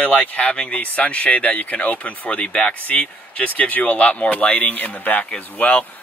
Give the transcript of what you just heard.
I like having the sunshade that you can open for the back seat. Just gives you a lot more lighting in the back as well.